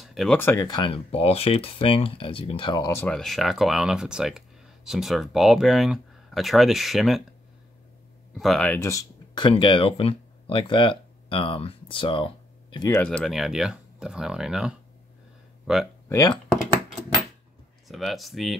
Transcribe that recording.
It looks like a kind of ball-shaped thing, as you can tell also by the shackle. I don't know if it's like some sort of ball bearing. I tried to shim it, but I just couldn't get it open like that. So if you guys have any idea, definitely let me know. But yeah. So that's the